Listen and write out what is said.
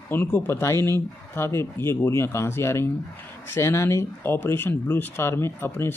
उनको पता ही नहीं था कि ये गोलियां कहाँ से आ रही हैं। सेना ने operation blue star में अपने